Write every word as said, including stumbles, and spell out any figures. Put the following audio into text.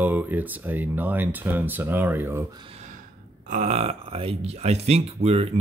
It's a nine-turn scenario. Uh, I, I think we're